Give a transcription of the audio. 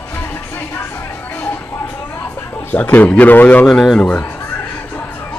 I can't even get all y'all in there anyway.